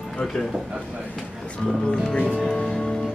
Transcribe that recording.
Okay. Let's put blue and green.